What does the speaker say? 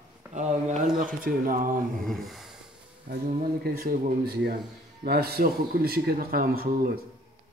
مع الباقي نعم، هادو هما اللي كيصايبوه مزيان. مع السوق كلشي كتلقاه مخلط.